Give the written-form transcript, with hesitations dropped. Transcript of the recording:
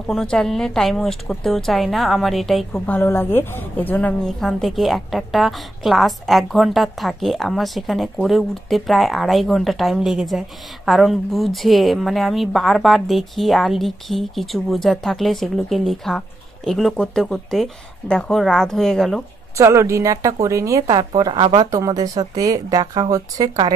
কোনো চ্যানেলে time waste করতেও চাই না, আমার এটাই খুব ভালো লাগে। এজন্য আমি এখান থেকে একটা একটা ক্লাস 1 ঘন্টার থাকে, আমার সেখানে করে উঠতে প্রায় 2.5 ঘন্টা টাইম লেগে যায়। কারণ বুঝে মানে আমি বারবার দেখি আর লিখি, কিছু বোঝার থাকলে সেগুলোকে লেখা, এগুলো করতে করতে দেখো রাত হয়ে গেল। চলো ডিনারটা করে নিয়ে তারপর আবার তোমাদের সাথে দেখা হচ্ছে।